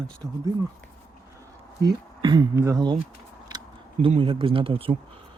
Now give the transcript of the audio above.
Година. І загалом думаю, як би зняти оцю.